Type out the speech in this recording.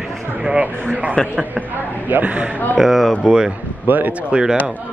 Oh, God. Yep. Oh boy. But it's cleared out.